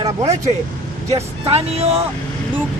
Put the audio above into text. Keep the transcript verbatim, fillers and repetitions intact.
এরা বলেছে যে স্থানীয় লোক।